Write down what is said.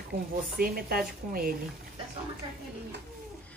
Com você, metade com ele. É só uma carteirinha.